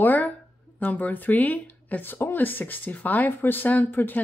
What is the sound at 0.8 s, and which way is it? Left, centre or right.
Speech, left.